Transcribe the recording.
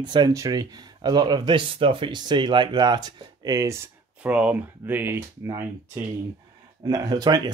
Century. A lot of this stuff that you see like that is from the 20th